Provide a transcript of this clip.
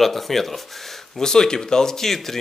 Квадратных метров. Высокие потолки, 3